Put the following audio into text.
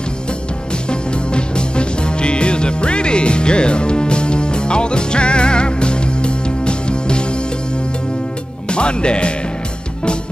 She is a pretty girl all the time. Monday.